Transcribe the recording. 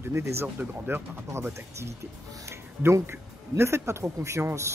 Donner des ordres de grandeur par rapport à votre activité. Donc, ne faites pas trop confiance.